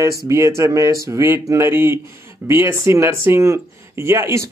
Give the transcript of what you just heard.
BHMS, veterinary, BSc nursing या इस